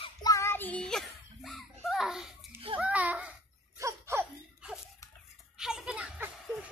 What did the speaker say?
Lari. Hai, kena.